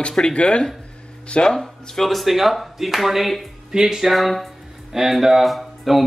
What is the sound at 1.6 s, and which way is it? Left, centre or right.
Speech, centre.